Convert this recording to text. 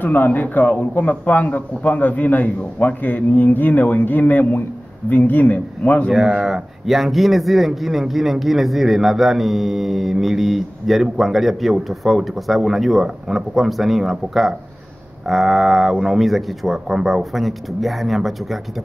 Tunaandika, ulikuwa umepanga kupanga vina hivyo wake nyingine wengine vingine mwanzo mwisho. Ya ngine zile ngine ngine ngine zile, nadhani nilijaribu kuangalia pia utofauti, kwa sababu unajua unapokuwa msanii, unapokaa unaumiza kichwa kwamba ufanye kitu gani ambacho.